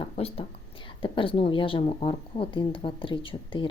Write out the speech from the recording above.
Так, ось так. Тепер знову в'яжемо арку 1, 2, 3, 4.